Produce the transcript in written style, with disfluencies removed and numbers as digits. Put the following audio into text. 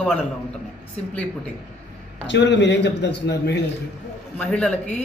వాళ్ళల్లో ఉంటున్నాయి. Simply putting. చివరిగా మీరు ఏం చెప్పదలుచుకున్నారు మహిళలకి? మహిళలకి.